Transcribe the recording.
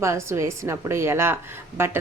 Balls వేసినప్పుడు ఎలా బట్టలు.